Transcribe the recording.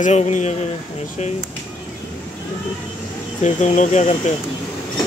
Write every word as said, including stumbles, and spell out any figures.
जाओ अपनी जगह पे। अच्छा जी, फिर तुम लोग क्या करते हो?